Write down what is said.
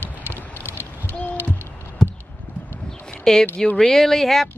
If you really have.